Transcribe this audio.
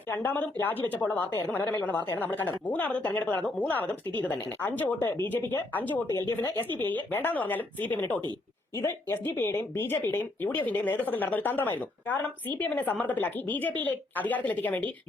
രണ്ടാമതും രാജിവെച്ചപ്പോൾ വാർത്തയായിരുന്നു, മനോരമയിൽ വന്ന വാർത്തയാണ് നമ്മൾ കണ്ടത്. മൂന്നാമത് തെരഞ്ഞെടുപ്പ് നടന്നു. മൂന്നാമതും സ്ഥിതി ഇത് തന്നെ. 5 വോട്ട് ബിജെപിക്ക്, 5 വോട്ട് എൽഡിഎഫിന്, എസ്ഡിപിഐ വേണ്ടാന്ന് പറഞ്ഞാലും സിപിഎമ്മിന് വോട്ട് ചെയ്യും. ഇത് എസ്ഡിപിഐയുടെയും ബിജെപിയുടെയും യുഡിഎഫിന്റെയും നേതൃത്വത്തിൽ നടന്ന ഒരു തന്ത്രമായിരുന്നു. കാരണം സിപിഎമ്മിനെ സമ്മർദ്ദത്തിലാക്കി ബിജെപിയിലെ അധികാരത്തിലെത്തിക്കാൻ വേണ്ടി.